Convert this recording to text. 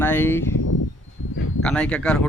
কানাই কাকার।